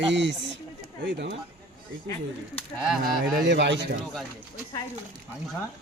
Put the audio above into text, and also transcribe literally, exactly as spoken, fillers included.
বাইশ। এই দাঁড়া, একুশ হয়েছে। হ্যাঁ, এটা নিয়ে বাইশটা।